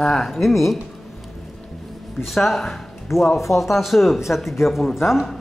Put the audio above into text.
Nah, ini bisa dual voltase, bisa 36